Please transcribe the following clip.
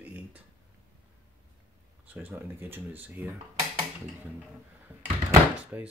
Eat. So it's not in the kitchen, it's here. So you can have your space.